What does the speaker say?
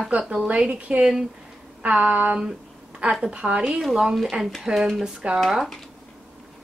I've got the Ladykin At the Party Long and Perm Mascara.